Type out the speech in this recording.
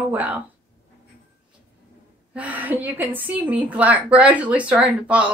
Oh well. You can see me gradually starting to fall